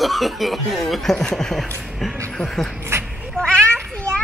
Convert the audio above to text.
Của.